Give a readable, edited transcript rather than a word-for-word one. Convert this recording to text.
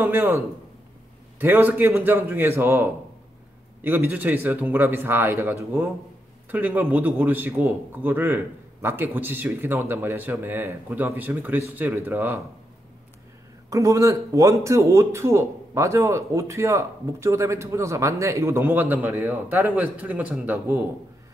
나오면 대여섯 개의 문장 중에서 이거 밑줄 쳐 있어요. 동그라미 4 이래가지고 틀린 걸 모두 고르시고 그거를 맞게 고치시오 이렇게 나온단 말이야, 시험에. 고등학교 시험이 그래, 실제로 얘들아. 그럼 보면은 want, ought to 맞아, ought to야. 목적어 다음에 to 부정사 맞네 이러고 넘어간단 말이에요. 다른 거에서 틀린 거 찾는다고.